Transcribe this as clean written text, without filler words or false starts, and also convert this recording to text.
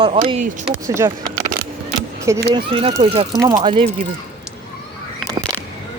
Ay çok sıcak. Kedilerin suyuna koyacaktım ama alev gibi.